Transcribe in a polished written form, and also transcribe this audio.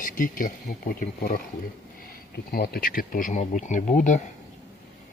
Скільки, ну, потім порахую. Тут маточки теж, мабуть, не буде.